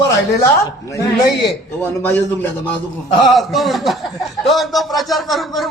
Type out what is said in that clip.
राहिलेला नाहीये. तो म्हणून माझ्या दुखल्या, माझं दुखलं. हा, तो म्हणतो प्रचार करून करून.